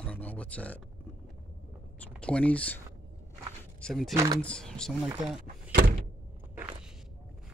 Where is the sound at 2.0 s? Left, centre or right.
Centre.